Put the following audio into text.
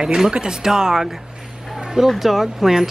Look at this dog. Little dog plant.